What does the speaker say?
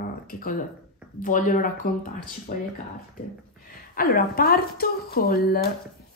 Che cosa vogliono raccontarci poi le carte. Allora, parto col